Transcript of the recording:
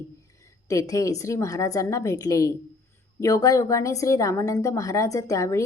तेथे श्री महाराजांना भेटले. योगायोगाने श्री रामानंद महाराज त्यावेळी.